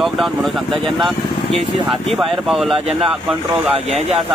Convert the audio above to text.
Lockdown म्हणून सांगता, जेन्ना केसीस हाती भायर पावला, जेन्ना कंट्रोल हें जें आसा.